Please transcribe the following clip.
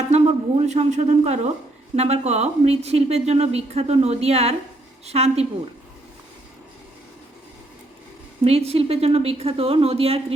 7 নম্বর ভুল সংশোধন করো। নাম্বার ক, মৃৎশিল্পের জন্য বিখ্যাত নদিয়ার শান্তিপুর। মৃৎশিল্পের জন্য বিখ্যাত নদিয়ার।